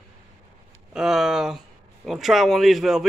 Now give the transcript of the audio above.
I'm gonna try one of these Velveeta